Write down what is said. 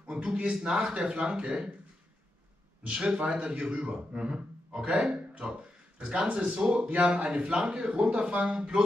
Und du gehst nach der Flanke einen Schritt weiter hier rüber. Mhm. Okay? So. Das Ganze ist so, wir haben eine Flanke, runterfangen, plus